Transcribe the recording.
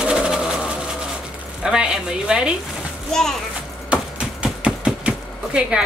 All right, Emma, you ready? Yeah. Okay, guys.